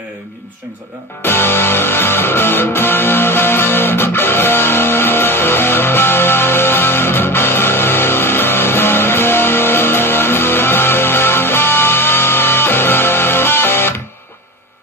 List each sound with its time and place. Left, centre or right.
1.2 s music: left